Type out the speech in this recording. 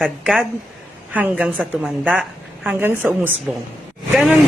Kadkad, hanggang sa tumanda, hanggang sa umusbong. Ganon.